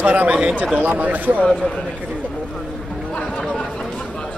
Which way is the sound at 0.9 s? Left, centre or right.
Right.